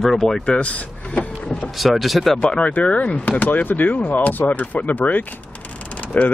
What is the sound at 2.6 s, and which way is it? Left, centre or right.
Speech, left.